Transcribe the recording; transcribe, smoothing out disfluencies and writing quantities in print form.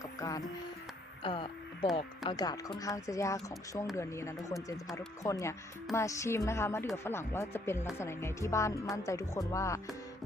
กับการ บอกอากาศค่อนข้างจะยากของช่วงเดือนนี้นะทุกคนเจนจะพาทุกคนเนี่ยมาชิมนะคะมะเดื่อฝรั่งว่าจะเป็นลักษณะยังไงที่บ้านมั่นใจทุกคนว่า